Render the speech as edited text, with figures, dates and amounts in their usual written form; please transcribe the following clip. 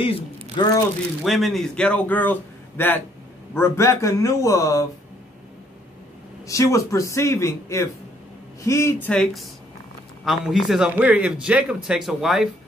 These girls, these women, these ghetto girls that Rebekah knew of, she was perceiving if he takes, he says, I'm weary. If Jacob takes a wife,